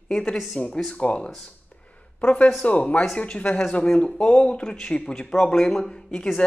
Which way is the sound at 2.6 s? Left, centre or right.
Left.